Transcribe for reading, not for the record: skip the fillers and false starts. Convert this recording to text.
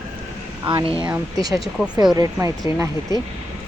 आणि तिशाची खूप फेवरेट मैत्रीण आहे ती.